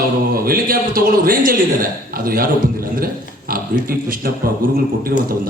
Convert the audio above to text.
ಅವರು ಹೆಲಿಕಾಪ್ಟರ್ ತೊಗೊಳ್ಳೋ ರೇಂಜಲ್ಲಿ ಇದ್ದಾರೆ. ಅದು ಯಾರೂ ಬಂದಿಲ್ಲ. ಅಂದರೆ ಆ BT Krishnappa ಗುರುಗಳು ಕೊಟ್ಟಿರುವಂಥ ಒಂದು.